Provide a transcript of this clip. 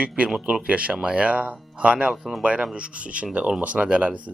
Büyük bir mutluluk yaşamaya, hane halkının bayram coşkusu içinde olmasına delalet eder.